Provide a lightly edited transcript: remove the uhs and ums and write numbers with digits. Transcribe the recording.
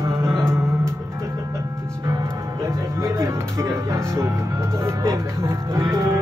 勝負。